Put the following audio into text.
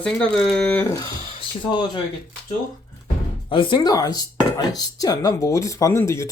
생닭을 씻어줘야겠죠? 아니, 생닭 안 씻지 않나? 뭐 어디서 봤는데.